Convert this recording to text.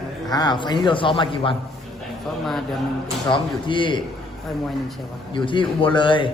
ไฟต์นี้เราซ้อมมากี่วัน ซ้อมมาเดือนหนึ่ง ซ้อมอยู่ที่ ค่ายมวยหนึ่งชัยวัฒน์ อยู่ที่อุบลเลย